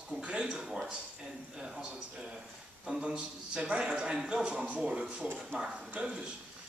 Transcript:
Concreter wordt en dan zijn wij uiteindelijk wel verantwoordelijk voor het maken van de keuzes.